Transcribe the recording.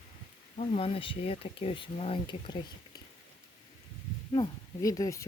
А в мене ще є такі ось маленькі крихітки. Ну, відео.